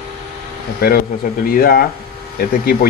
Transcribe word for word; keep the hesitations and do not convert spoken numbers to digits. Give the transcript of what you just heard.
Espero que sea de utilidad. Este equipo.